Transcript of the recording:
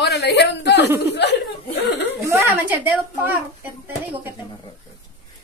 Ahora le dijeron dos. No me vas a manchar el dedo porque te digo que te...